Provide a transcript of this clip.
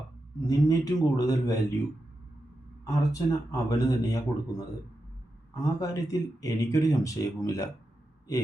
നിന്നേറ്റവും കൂടുതൽ വാല്യൂ അർച്ചന അവന് തന്നെയാണ് കൊടുക്കുന്നത്. ആ കാര്യത്തിൽ എനിക്കൊരു സംശയവുമില്ല.